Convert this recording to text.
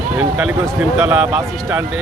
Kaliganj Nimtala bus stand.